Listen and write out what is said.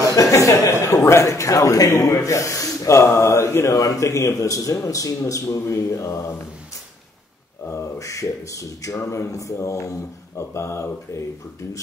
Radicality. Word, yeah. You know, I'm thinking of this. Has anyone seen this movie? Oh, shit. It's a German film about a producer.